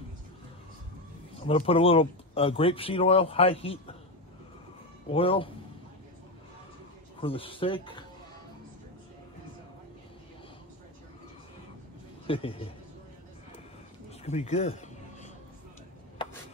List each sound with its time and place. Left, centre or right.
1.3 s speech: centre
5.1 s speech: centre
7.2 s speech: centre
12.3 s speech: centre
14.2 s a sound: left